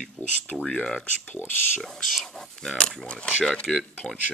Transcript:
Equals 3x plus 6. Now, if you want to check it, punch